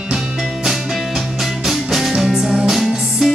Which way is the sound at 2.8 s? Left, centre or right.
Centre.